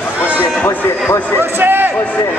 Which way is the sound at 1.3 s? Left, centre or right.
Right.